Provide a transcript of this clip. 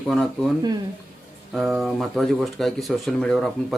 दृष्टिकोनातून महत्वाची गोष्ट काय की सोशल मीडियावर आपण.